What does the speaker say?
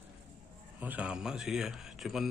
Oh sama sih ya, cuman.